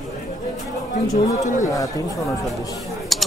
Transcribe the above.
339। হ্যাঁ, 339।